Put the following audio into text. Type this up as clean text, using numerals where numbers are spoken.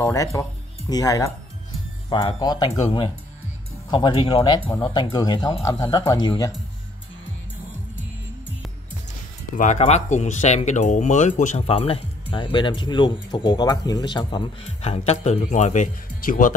Lonet các bác, nghi hay lắm. Và có tăng cường này, không phải riêng Lonet mà nó tăng cường hệ thống âm thanh rất là nhiều nha. Và các bác cùng xem cái độ mới của sản phẩm này. Đấy, bên em chính luôn phục vụ các bác những cái sản phẩm hàng chất từ nước ngoài về, chưa qua.